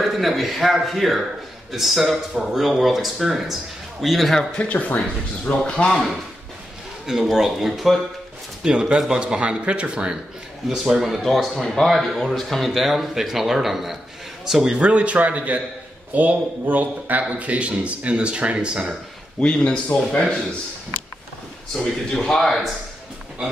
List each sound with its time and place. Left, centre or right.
0.1 s speech: centre
4.6 s speech: left
5.6 s speech: centre
7.1 s speech: centre
8.6 s speech: centre
10.7 s speech: centre
11.2 s a man's voice: centre
19.4 s speech: left
21.7 s speech: centre